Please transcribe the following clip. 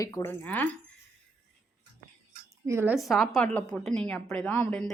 கொடுங்க. இதில் சாப்பாடில் போட்டு நீங்கள் அப்படி தான் அப்படி இந்த.